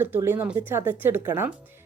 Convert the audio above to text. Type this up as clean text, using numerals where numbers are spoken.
വെളുത്തുള്ളി നമുക്ക് ചതച്ചെടുക്കണം.